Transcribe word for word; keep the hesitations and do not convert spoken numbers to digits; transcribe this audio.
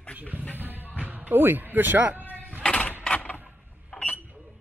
Ooh, good shot.